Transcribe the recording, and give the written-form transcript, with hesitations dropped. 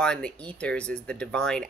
In the ethers is the divine.